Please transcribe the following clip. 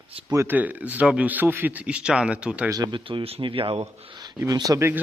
Z płyty zrobił sufit i ścianę tutaj, żeby tu już nie wiało. I bym sobie